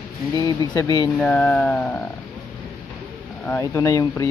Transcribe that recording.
Hindi ibig sabihin na ito na yung